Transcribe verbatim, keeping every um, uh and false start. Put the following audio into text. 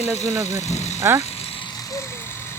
जुनं घर. आ.